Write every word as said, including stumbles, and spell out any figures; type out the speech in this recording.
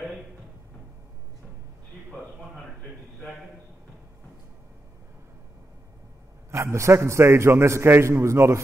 T plus one hundred fifty seconds. And the second stage on this occasion was not a